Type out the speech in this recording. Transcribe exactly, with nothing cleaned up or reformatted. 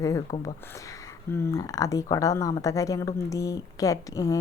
കേൾക്കുമ്പോൾ. അതിൽ കൂടെ ഒന്നാമത്തെ കാര്യം അങ്ങോട്ട് ഉന്തി കയറ്റി.